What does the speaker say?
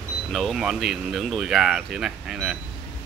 Nấu món gì nướng đùi gà thế này hay là.